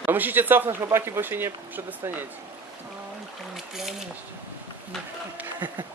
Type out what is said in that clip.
No musicie cofnąć, chłopaki, bo się nie przedostaniecie. Oj, pomyślałem jeszcze.